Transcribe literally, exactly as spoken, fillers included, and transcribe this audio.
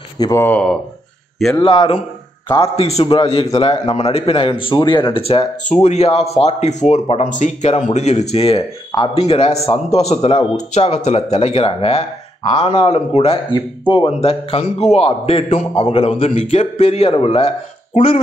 இப்போது எல்லாரும் கார்த்திக் சுப்புராஜ் இயக்கத்தில் நம்ம நடிப்பு நாயகன் சூர்யா நடித்த சூர்யா ஃபார்ட்டி ஃபோர் படம் சீக்கிரம் முடிஞ்சிருச்சு அப்படிங்கிற சந்தோஷத்தில் உற்சாகத்தில் திளைக்கிறாங்க. ஆனாலும் கூட இப்போ வந்த கங்குவா அப்டேட்டும் அவங்கள வந்து மிகப்பெரிய அளவில் குளிர்.